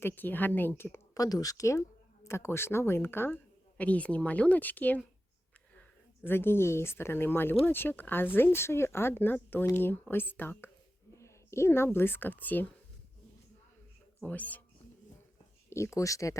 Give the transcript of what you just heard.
Такі гарненькі подушки, також новинка, різні малюночки. З однієї сторони малюночок, а з іншої однотонні. Ось так. І на блискавці. Ось. І коштує.